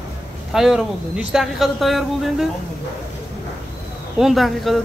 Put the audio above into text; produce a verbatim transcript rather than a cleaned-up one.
Tayyor bo'ldi. Necha daqiqada tayyor bo'ldi endi? o'n daqiqada.